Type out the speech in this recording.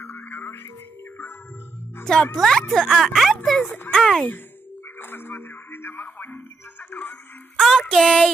To play to our I. Okay.